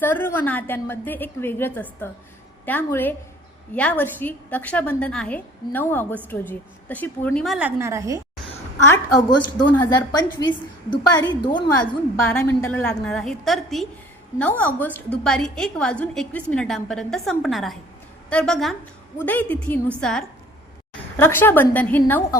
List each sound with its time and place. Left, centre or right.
0.0 s a woman's voice: centre
8.9 s a woman's voice: centre
11.4 s a woman's voice: left
12.2 s a woman's voice: centre